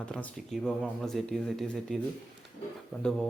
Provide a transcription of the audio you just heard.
മാത്രം sticky bomb നമ്മൾ set ചെയ്ത് സെറ്റ് ചെയ്ത് സെറ്റ് ചെയ്ത് കൊണ്ടുപോകും.